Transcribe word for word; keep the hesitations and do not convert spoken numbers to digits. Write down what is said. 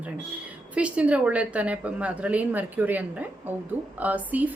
Fish ತಿಂದರೆ ಒಳ್ಳೇದು ತಾನೆ, ಅದರಲ್ಲಿ ಏನು ಮರ್ಕ್ಯೂರಿ ಅಂದರೆ? ಹೌದು, ಸೀ.